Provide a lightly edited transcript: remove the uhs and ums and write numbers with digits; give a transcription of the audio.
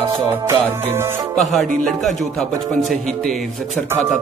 और कारगिल। पहाड़ी लड़का जो था बचपन से ही तेज, अक्सर खाता।